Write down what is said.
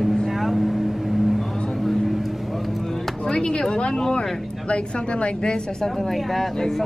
So we can get one more, like something like this or something like that. Like.